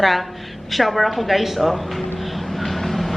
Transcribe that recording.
Shower ako, guys, oh.